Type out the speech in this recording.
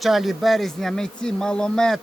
Началі березня ми ці маломет.